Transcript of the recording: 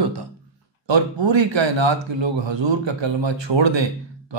होता। और पूरी कायनात के लोग हजूर का कलमा छोड़ दें तो।